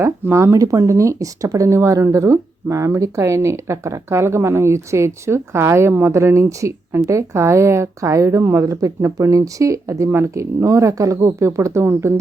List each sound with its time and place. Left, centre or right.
0.0 s speech: right